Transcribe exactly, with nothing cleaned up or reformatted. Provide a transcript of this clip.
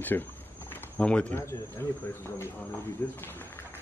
Too. I'm with you. Imagine if any place is gonna be haunted, it'd be this one.